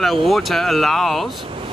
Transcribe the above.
Water allows